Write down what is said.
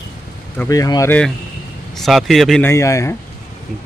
अभी हमारे साथी अभी नहीं आए हैं।